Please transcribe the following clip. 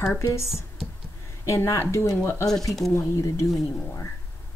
Purpose and not doing what other people want you to do anymore.